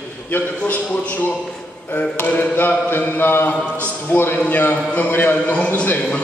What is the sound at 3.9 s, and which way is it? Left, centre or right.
A man's voice, left.